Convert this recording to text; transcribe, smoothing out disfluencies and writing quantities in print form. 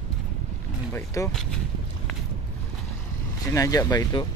Ano ba ito? Sinadya ba ito?